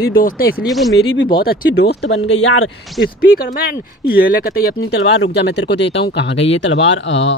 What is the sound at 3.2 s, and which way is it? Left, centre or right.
Speech, left.